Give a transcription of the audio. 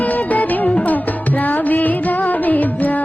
ధరింప రావే రావే.